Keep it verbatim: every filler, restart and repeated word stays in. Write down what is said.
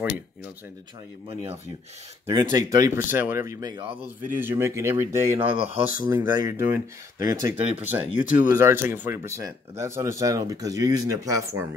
For you. You know what I'm saying? They're trying to get money off you. They're gonna take thirty percent whatever you make. All those videos you're making every day and all the hustling that you're doing, they're gonna take thirty percent. YouTube is already taking forty percent. That's understandable because you're using their platform.